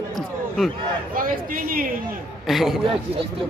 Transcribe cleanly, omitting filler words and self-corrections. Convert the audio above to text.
Faka estinini. Uyajika futhi.